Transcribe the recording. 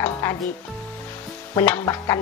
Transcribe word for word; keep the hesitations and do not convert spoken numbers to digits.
Tadi menambahkan.